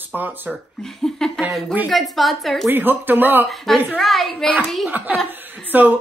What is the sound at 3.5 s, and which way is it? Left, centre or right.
Speech, centre.